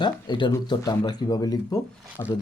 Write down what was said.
এটার উত্তরটা আমরা কিভাবে লিখব? আপনাদের।